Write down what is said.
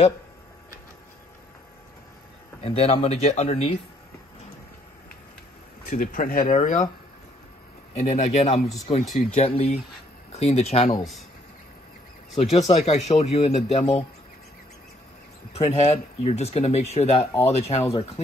And then I'm gonna get underneath to the printhead area. And then again, I'm just going to gently clean the channels. So just like I showed you in the demo printhead, you're just gonna make sure that all the channels are clean.